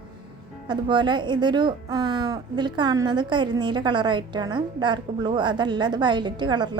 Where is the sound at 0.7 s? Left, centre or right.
Centre.